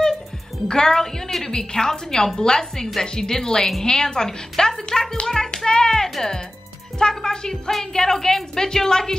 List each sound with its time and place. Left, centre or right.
0.7 s a woman's voice: centre